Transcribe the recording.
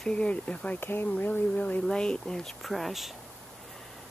Figured if I came really, really late, there's Prush.